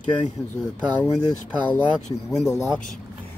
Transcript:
Okay, there's the power windows, power locks, and window locks.